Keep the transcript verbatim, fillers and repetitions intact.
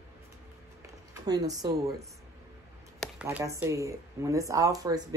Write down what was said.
Queen of Swords. Like I said, when this all first